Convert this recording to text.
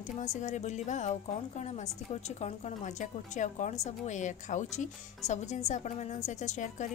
ମାଉସୀ ଘରେ ବୁଲିବା ଆଉ କ'ଣ କ'ଣ ମସ୍ତି କରୁଛି, କ'ଣ କ'ଣ ମଜା କରୁଛି ଆଉ କ'ଣ ସବୁ ଖାଉଛି, ସବୁ ଜିନିଷ ଆପଣମାନଙ୍କ ସହିତ ସେୟାର କରିବି।